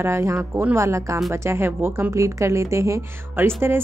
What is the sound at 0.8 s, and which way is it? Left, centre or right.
A woman's voice, right.